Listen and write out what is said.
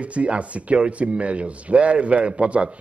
Safety and security measures. Very, very important.